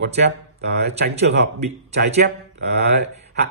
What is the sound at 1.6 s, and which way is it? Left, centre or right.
Speech, right.